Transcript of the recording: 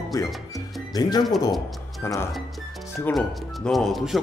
고요. 냉장고도 하나 새 걸로 넣어 두셨.